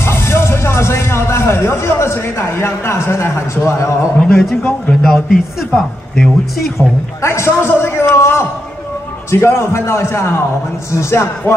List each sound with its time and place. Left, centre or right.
0.0 s music: left
4.2 s speech: centre
5.8 s a woman's voice: centre
7.2 s a man's voice: left